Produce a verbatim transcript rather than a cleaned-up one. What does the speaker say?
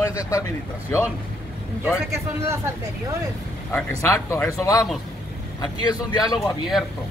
Es de esta administración. Yo sé que son las anteriores. Ah, exacto, a eso vamos. Aquí es un diálogo abierto.